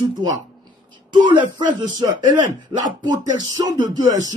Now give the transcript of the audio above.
Toi. Tous les frères et sœurs, Hélène, la protection de Dieu est sur